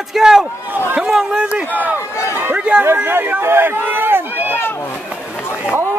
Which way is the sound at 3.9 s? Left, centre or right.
Right.